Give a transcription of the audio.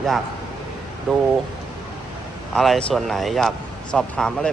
อยาก ดู อะไรส่วนไหนอยากสอบถามอะไร